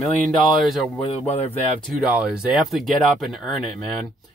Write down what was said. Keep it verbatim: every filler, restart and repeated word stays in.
Million dollars or whether if they have two dollars. They have to get up and earn it, man.